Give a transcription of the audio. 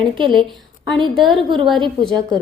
केले आणि दर गुरुवारी पूजा करू.